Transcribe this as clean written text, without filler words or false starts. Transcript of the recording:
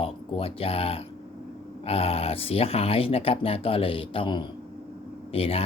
กลัวจะ เสียหายนะครับนะก็เลยต้อง นี่นะ